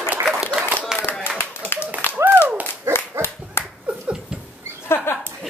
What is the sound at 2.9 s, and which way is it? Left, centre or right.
Dog, right.